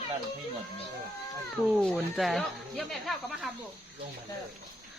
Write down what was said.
พูนจ้ะ เดี๋ยวแม่ข้าวก็มาหาลูก